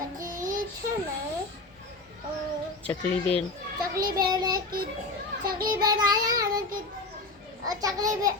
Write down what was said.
પછી છે ને ચકલીબેન. ચકલીબેને કીધું, ચકલીબેન આયા અને કીધું ચકલી.